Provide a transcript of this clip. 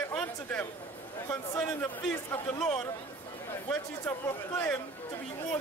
Unto them concerning the feast of the Lord, which ye shall proclaim to be holy.